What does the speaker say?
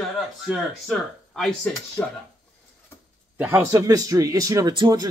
Shut up, sir. Sir, I said shut up. The House of Mystery, issue number 200.